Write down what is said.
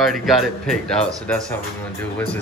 Already got it picked out, so that's how we're gonna do. What's